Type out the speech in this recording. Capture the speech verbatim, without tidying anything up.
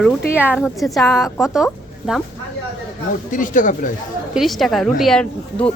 রুটি আর হচ্ছে চা কত দাম? মোট তিরিশ টাকা প্রাইস। তিরিশ টাকা রুটি আর।